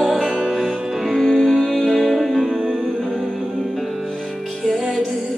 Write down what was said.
Kiedy